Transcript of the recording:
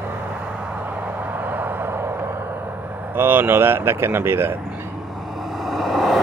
Oh no, that cannot be that.